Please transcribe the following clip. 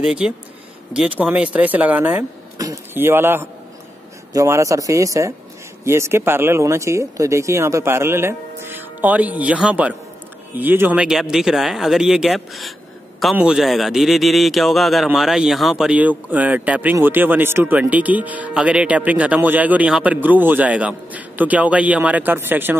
देखिए गेज को हमें इस तरह से लगाना है, ये वाला जो हमारा सरफेस है ये इसके पैरेलल होना चाहिए। तो देखिए यहाँ पे पैरेलल है और यहाँ पर ये जो हमें गैप दिख रहा है, अगर ये गैप कम हो जाएगा धीरे धीरे, ये क्या होगा, अगर हमारा यहाँ पर ये टैपरिंग होती है 1:20 की, अगर ये टैपरिंग खत्म हो जाएगी और यहाँ पर ग्रूव हो जाएगा तो क्या होगा, ये हमारा कर्व सेक्शन।